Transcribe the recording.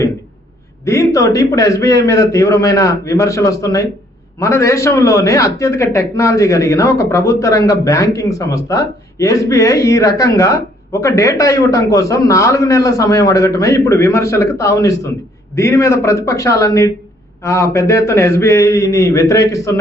దీంతో ఇప్పుడు ఎస్బీఐ మీద తీవ్రమైన విమర్శలు వస్తున్నాయి. మన దేశంలోనే అత్యధిక టెక్నాలజీ కలిగిన ఒక ప్రభుత్వ రంగ బ్యాంకింగ్ సంస్థ ఎస్బీఐ ఈ రకంగా ఒక డేటా ఇవ్వటం కోసం 4 నెలల సమయం అడగటమే ఇప్పుడు విమర్శలకు తావునిస్తుంది. దీని మీద ప్రతిపక్షాలన్నీ పెద్ద ఎత్తున ఎస్బీఐని వ్యతిరేకిస్తున్నాయి.